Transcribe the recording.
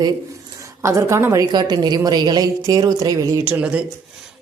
அதற்கான வழிகாட்டு நெறிமுறைகளை தேர்வுத்துறை வெளியிட்டுள்ளது.